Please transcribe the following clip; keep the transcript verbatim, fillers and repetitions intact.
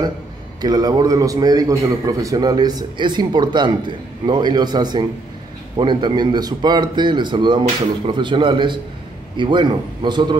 Que la labor de los médicos, de los profesionales es importante, ¿no? Ellos hacen, ponen también de su parte, les saludamos a los profesionales y bueno, nosotros.